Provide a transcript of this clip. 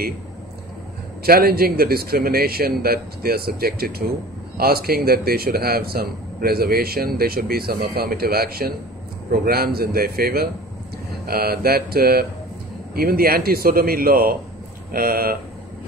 Challenging the discrimination that they are subjected to, asking that they should have some reservation, there should be some affirmative action programs in their favor, that even the anti-sodomy law.